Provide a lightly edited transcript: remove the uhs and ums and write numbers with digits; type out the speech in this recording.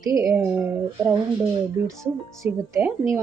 Round beads ಸಿಗುತ್ತೆ. ನೀವು.